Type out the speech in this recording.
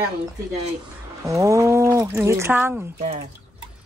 โอ้ นี่คลั่ง จ้ะ